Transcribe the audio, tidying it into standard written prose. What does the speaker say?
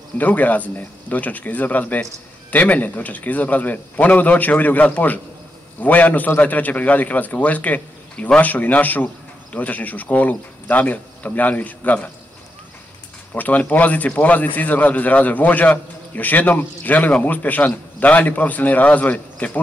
Druge razine dočasničke izobrazbe, temeljne dočasničke izobrazbe, ponovo doći ovdje u grad Požegu, vojarnu 123. brigade Hrvatske vojske i vašu i našu dočasničku školu Damir Tomljanović Gavran. Poštovani polaznici i polaznice izobrazbe za razvoj vođa, još jednom želim vam uspješan daljnji profesionalni razvoj te puno